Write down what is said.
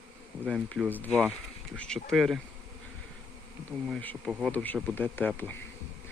Вдень плюс 2, плюс 4. Думаю, що погода вже буде тепла.